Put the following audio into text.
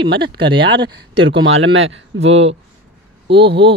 मदद कर यार, तेरे को मालूम है वो। ओ हो।